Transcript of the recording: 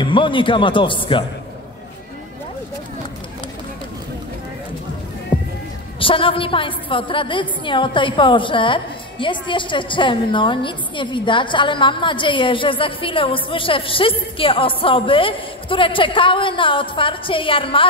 Monika Matowska. Szanowni Państwo, tradycyjnie o tej porze jest jeszcze ciemno, nic nie widać, ale mam nadzieję, że za chwilę usłyszę wszystkie osoby, które czekały na otwarcie jarmarku.